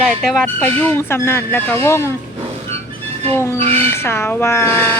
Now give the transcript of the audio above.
ได้แต่วัดประยุงส่ำนั้น แล้วก็วงสาวา